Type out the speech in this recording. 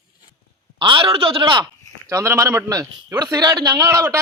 ആരോട് ചോദിച്ചിട്ടടാ ചന്ദനമരം വെട്ടണ്? ഇവിടെ സ്ഥിരമായിട്ട് ഞങ്ങളാ വെട്ടാ.